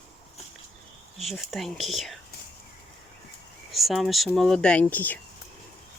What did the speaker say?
Жовтенький. Саме що молоденький.